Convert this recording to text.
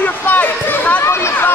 Your side. Do not go to your side.